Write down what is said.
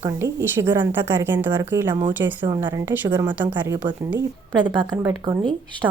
ఈ షుగర్ అంతా కరిగేంత వరకు ఇలా మూవ్ చేస్తూ ఉన్నారంటే షుగర్ మొత్తం కరిగిపోతుంది. ఇప్పుడు అది పక్కన పెట్టుకోండి. స్టవ్